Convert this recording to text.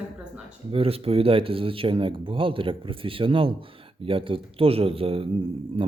Призначень. Ви розповідаєте, звичайно, як бухгалтер, як професіонал. Я тут теж.